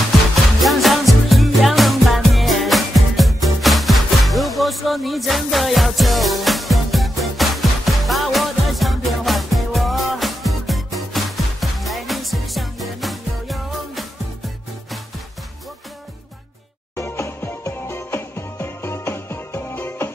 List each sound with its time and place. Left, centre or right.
0.6 s music: centre
16.9 s music: left
19.7 s music: left